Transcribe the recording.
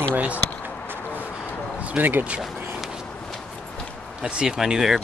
Anyways, it's been a good truck. Let's see if my new air